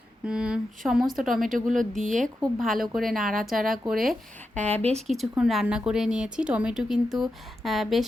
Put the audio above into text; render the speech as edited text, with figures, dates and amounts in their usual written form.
সমস্ত টমেটোগুলো দিয়ে খুব ভালো করে নাড়াচাড়া করে বেশ কিছুক্ষণ রান্না করে নিয়েছি। টমেটো কিন্তু বেশ।